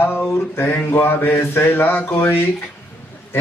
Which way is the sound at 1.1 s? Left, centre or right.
Left.